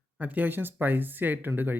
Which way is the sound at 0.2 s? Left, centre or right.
Right.